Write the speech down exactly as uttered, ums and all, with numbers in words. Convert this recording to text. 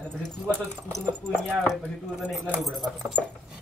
અને પછી તું પાછો તું તો તું અહીંયા આવે પછી તું તને એકલા જવું પડે પાછું.